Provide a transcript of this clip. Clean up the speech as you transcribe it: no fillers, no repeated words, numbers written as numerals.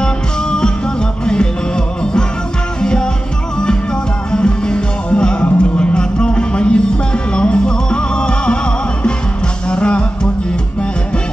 ามนอนก็หลับไม่ลง ยามนอนก็หลับไม่ลง ภาพนวลอนงมายิ้มแป้นหลอกลอ ฉันรักคนยิ้มแป้